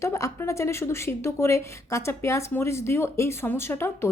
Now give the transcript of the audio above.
তবে আপনারা চাইলে শুধু সিদ্ধ করে কাঁচা পেঁয়াজ মরিচ দিয়েও এই সমোসাটা।